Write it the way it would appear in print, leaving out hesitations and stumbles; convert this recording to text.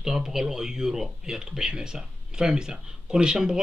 700 oo euro ayaad ku bixinaysaa. Ma fahmaysaa? 1500.